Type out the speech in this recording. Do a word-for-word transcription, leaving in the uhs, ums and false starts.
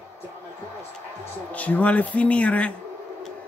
Ci vuole finire?